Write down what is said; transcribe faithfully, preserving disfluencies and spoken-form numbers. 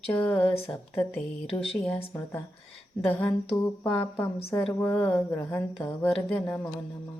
च सप्त ते ऋषया स्मृता. दहन्तु पापं सर्व ग्रहन्तवर्ध्य नमो नमः.